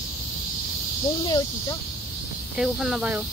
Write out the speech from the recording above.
먹네요, 진짜? 배고팠나봐요.